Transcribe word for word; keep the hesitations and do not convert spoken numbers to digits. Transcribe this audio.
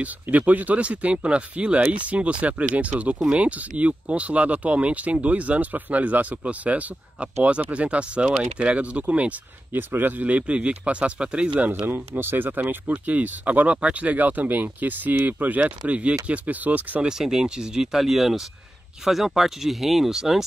E depois de todo esse tempo na fila, aí sim você apresenta seus documentos e o consulado atualmente tem dois anos para finalizar seu processo após a apresentação, a entrega dos documentos. E esse projeto de lei previa que passasse para três anos, eu não, não sei exatamente por que isso. Agora, uma parte legal também, que esse projeto previa que as pessoas que são descendentes de italianos que faziam parte de reinos antes